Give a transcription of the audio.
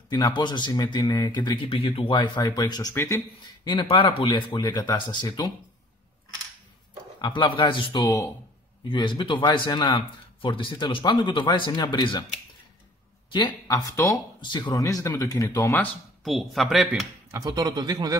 Την απόσταση με την κεντρική πηγή του Wi-Fi που έχεις στο σπίτι. Είναι πάρα πολύ εύκολη η εγκατάστασή του. Απλά βγάζεις το USB, το βάζεις σε ένα φορτιστή τέλος πάντων και το βάζεις σε μια μπρίζα. Και αυτό συγχρονίζεται με το κινητό μας, που θα πρέπει, αυτό τώρα το δείχνω, δεν